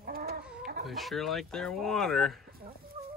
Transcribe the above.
They sure like their water.